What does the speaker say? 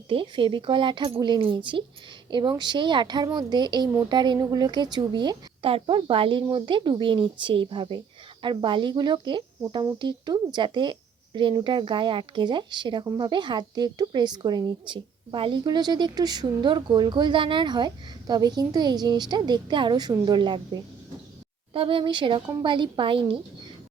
ফেভিকল আঠা গুলে নিয়েছি এবং সেই আঠার মধ্যে এই মোটা রেণুগুলোকে চুবিয়ে তারপর বালির মধ্যে ডুবিয়ে নিচ্ছি এইভাবে। আর বালিগুলোকে মোটামুটি একটু যাতে রেণুটার গায়ে আটকে যায় সেরকমভাবে হাত দিয়ে একটু প্রেস করে নিচ্ছি। বালিগুলো যদি একটু সুন্দর গোল গোল দানার হয় তবে কিন্তু এই জিনিসটা দেখতে আরও সুন্দর লাগবে। তবে আমি সেরকম বালি পাইনি।